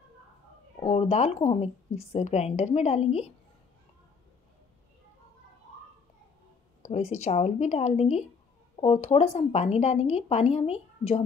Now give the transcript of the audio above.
और दाल को हम एक मिक्सर ग्राइंडर में डालेंगे। थोड़े से चावल भी डाल देंगे और थोड़ा सा हम पानी डालेंगे। पानी हमें जो हम